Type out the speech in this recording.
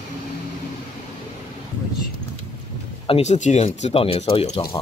回去。啊，你是几点知道你的车有状况？